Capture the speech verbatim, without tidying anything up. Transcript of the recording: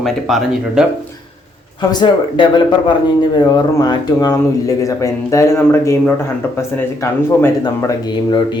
ആയിട്ട് പറഞ്ഞിട്ടുണ്ട്. പക്ഷേ ഡെവലപ്പർ പറഞ്ഞു കഴിഞ്ഞാൽ വേറെ മാറ്റം കാണുന്നില്ല ഗൈസ്. അപ്പോൾ എന്തായാലും നമ്മുടെ ഗെയിമിലോട്ട് hundred percentage confirm ആയിട്ട് നമ്മുടെ ഗെയിമിലോട്ട്.